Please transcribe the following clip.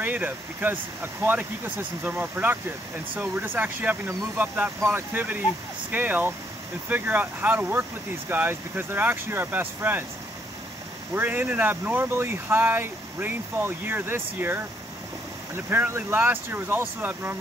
Creative because aquatic ecosystems are more productive. And so we're just actually having to move up that productivity scale and figure out how to work with these guys because they're actually our best friends. We're in an abnormally high rainfall year this year, and apparently last year was also abnormally